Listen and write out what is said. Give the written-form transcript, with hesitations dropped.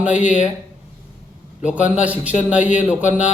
नाही आहे, लोकांना शिक्षण नाही आहे, लोकांना.